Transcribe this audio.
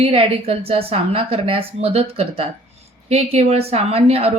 रॅडिकलचा सामना करण्यास मदत करतात. हे केवळ सामान्य आरोग्य.